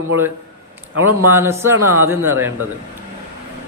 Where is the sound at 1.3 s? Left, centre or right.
Centre.